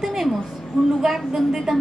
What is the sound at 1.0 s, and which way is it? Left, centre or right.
Speech, centre.